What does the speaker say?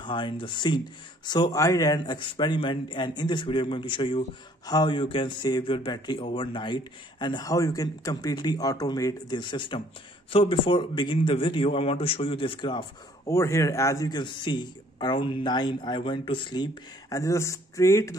Behind the scene. So I ran experiment, and in this video I'm going to show you how you can save your battery overnight and how you can completely automate this system. So before beginning the video, I want to show you this graph over here. As you can see, around 9 I went to sleep, and there's a straight